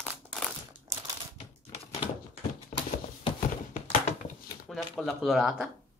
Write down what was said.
Una colla colorata.